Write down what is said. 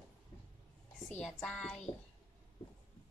เสียใจ